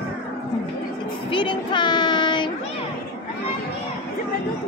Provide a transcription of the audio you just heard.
It's feeding time.